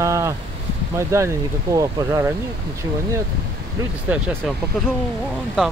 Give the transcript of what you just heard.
На Майдане никакого пожара нет, ничего нет. Люди стоят, сейчас я вам покажу, вон там.